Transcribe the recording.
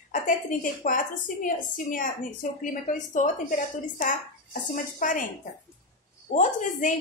Até 34 se o clima que eu estou, a temperatura está acima de 40. Outro exemplo.